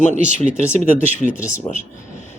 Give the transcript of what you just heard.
İç filtresi, bir de dış filtresi var.